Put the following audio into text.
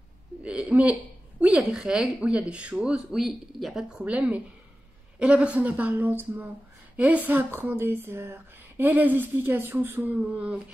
Mais oui, il y a des règles, oui, il y a des choses, oui, il n'y a pas de problème, mais... Et la personne, elle parle lentement, et ça prend des heures, et les explications sont longues.